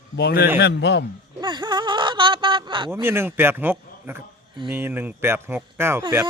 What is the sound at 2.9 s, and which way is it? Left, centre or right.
Speech, centre.